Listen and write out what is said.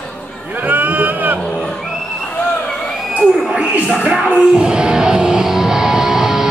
Kurva, jízda králů!